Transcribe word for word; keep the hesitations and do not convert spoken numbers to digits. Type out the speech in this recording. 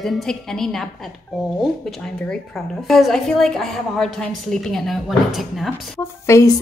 Didn't take any nap at all, which I'm very proud of, because I feel like I have a hard time sleeping at night when I take naps. What face